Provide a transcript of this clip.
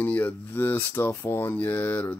Any of this stuff on yet, or